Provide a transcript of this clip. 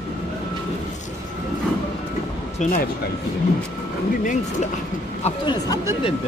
전화해볼까, 이제. 우리 맹스 앞전에 샀던 데인데.